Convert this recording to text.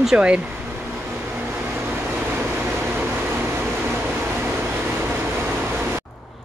Enjoyed.